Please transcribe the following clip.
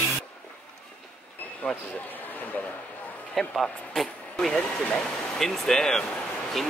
How much is it? $10. $10. Where are we headed to, mate? Hinze Dam.